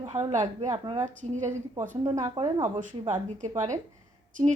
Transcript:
ভালো লাগবে। আপনারা চিনিটা যদি পছন্দ না করেন অবশ্যই বাদ দিতে পারেন। চিনি।